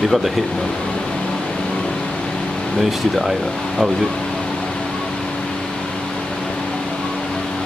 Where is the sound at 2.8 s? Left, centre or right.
Centre.